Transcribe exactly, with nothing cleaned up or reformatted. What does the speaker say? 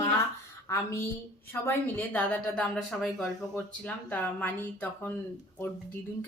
মা, আমি সবাই মিলে, দাদা টাদা আমরা সবাই গল্প করছিলাম। তা মানি তখন ওর দিদুনকে।